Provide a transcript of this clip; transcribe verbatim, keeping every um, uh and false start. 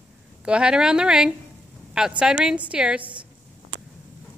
Go ahead around the ring. Outside rein steers.